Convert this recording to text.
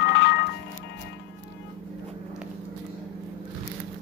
(no speech)